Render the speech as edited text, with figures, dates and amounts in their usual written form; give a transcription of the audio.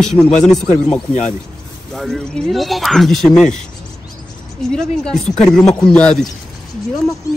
None bazana isukari ibiro 20. Ibiro? Umugishe menshi. Ibiro bingahe? Isukari ibiro 20. Ibiro 20.